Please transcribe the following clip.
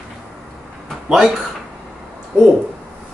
マイク O。